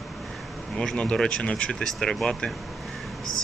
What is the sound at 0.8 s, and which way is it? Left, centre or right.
Speech, centre.